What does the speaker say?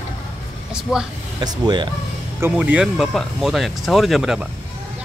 Es buah. Es buah ya. Kemudian Bapak mau tanya, sahur jam berapa?